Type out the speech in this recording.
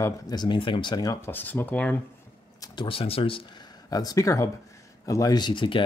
Hub is the main thing I'm setting up, plus the smoke alarm, door sensors. The speaker hub allows you to get